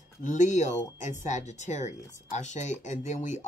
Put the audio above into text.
Leo, and Sagittarius. Ashe. And then we